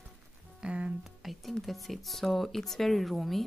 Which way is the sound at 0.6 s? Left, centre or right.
Right.